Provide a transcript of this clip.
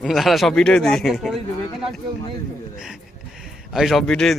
না, সব ভিডিও দিই। আমি সব ভিডিও।